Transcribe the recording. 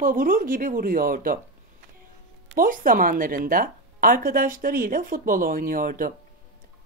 Vurur gibi vuruyordu. Boş zamanlarında arkadaşlarıyla futbol oynuyordu.